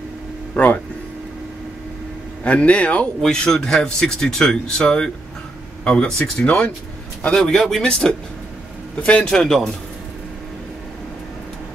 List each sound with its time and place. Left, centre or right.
0.6 s speech: centre
2.4 s speech: left
3.2 s speech: centre